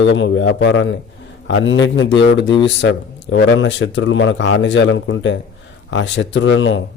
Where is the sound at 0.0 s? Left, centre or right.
Left.